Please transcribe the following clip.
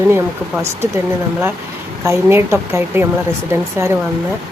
നമുക്ക് ഫസ്റ്റ് തന്നെ നമ്മളെ കൈനീട്ടമൊക്കെ ആയിട്ട് നമ്മളെ റെസിഡൻസുകാർ വന്ന്.